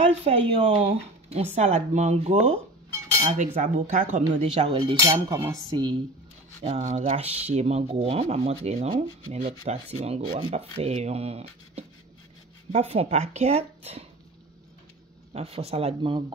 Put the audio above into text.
Pral fè yon salad mango avèk zaboka, kòm nou deja wè l deja. M kòmanse rache mango an, m ap montre nou, men lòt pati mango an. M pap fè yon pakèt. M ap fè yon salad mango.